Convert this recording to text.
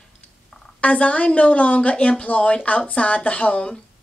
As I am no longer employed outside the home,